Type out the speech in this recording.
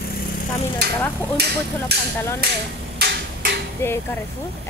Camino al trabajo. Hoy me he puesto los pantalones de Carrefour.